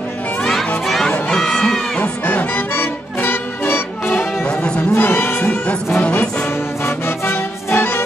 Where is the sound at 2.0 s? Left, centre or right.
Left.